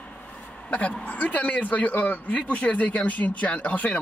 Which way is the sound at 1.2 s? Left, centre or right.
Left.